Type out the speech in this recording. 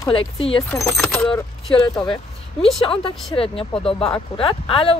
Kolekcji jest ten taki kolor fioletowy. Mi się on tak średnio podoba akurat, ale